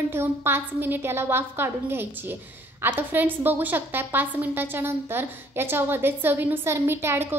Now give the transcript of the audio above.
ठेवून 5 मिनिट याला वाफ काढून घ्यायची आहे. आता फ्रेंड्स बघू शकताय 5 मिनिटाच्या नंतर याच्यामध्ये चवीनुसार मीठ ॲड करून.